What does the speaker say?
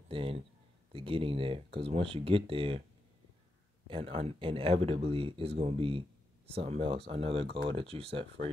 than the getting there. Because once you get there, and inevitably it's going to be something else, another goal that you set for